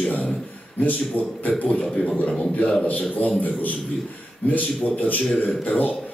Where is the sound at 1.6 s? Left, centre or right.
Left.